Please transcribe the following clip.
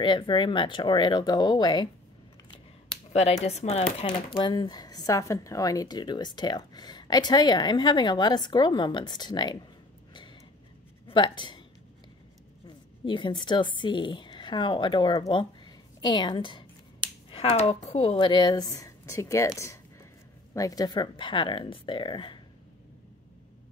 It very much or it'll go away. But I just want to kind of blend, soften. Oh, I need to do his tail. I tell you, I'm having a lot of squirrel moments tonight. But you can still see how adorable and how cool it is to get like different patterns there.